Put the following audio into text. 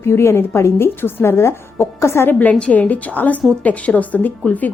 Puree అనేది పడింది. చూస్తున్నారు కదా, ఒక్కసారి బ్లెండ్ చేయండి, చాలా స్మూత్ టెక్స్చర్ వస్తుంది. కుల్ఫీ.